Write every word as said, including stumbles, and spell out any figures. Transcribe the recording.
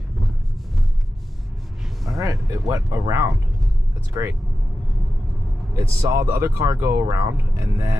All right, it went around. That's great. It saw the other car go around and then